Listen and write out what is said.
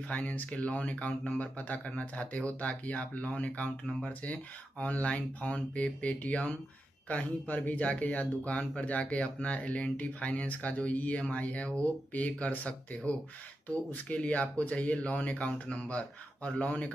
Finance के loan account number पता करना चाहते हो ताकि आप loan account number से ऑनलाइन फ़ोन पे, पेटीएम कहीं पर भी जाके या दुकान पर जाके अपना L&T finance का जो EMI है वो पे कर सकते हो। तो उसके लिए आपको चाहिए loan account number. और लोन।